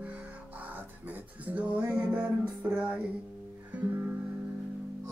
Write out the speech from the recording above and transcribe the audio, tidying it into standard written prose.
Atmet säuber und frei.